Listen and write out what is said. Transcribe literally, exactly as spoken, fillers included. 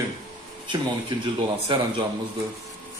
iki min on ikinci ildə olan sərəncamımızdır.